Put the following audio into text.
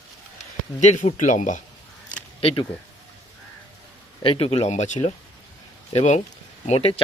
1.5 foot লম্বা, এইটুকু লম্বা ছিল এবং মোটে।